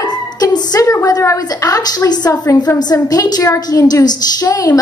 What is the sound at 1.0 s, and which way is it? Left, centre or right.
A woman's voice, left.